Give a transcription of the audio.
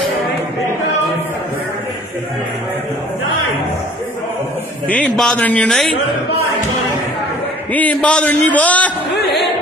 He ain't bothering you, Nate. He ain't bothering you, boy.